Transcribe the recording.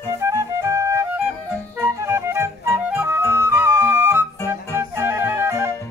(no speech)